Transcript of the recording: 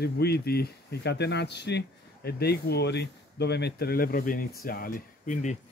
Distribuiti i catenacci e dei cuori dove mettere le proprie iniziali. Quindi